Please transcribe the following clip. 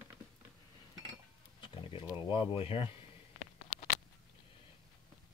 It's going to get a little wobbly here.